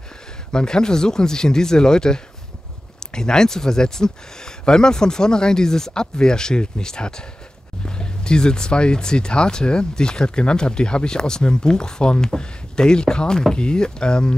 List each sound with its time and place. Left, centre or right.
0.5 s speech: centre